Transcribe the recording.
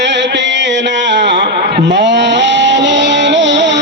সাইয়্যিদিনা মাওলানা।